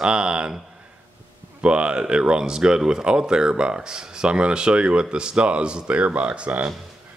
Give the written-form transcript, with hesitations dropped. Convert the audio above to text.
On, but it runs good without the airbox. So I'm going to show you what this does with the airbox on.